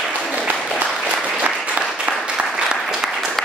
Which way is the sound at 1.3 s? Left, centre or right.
Right.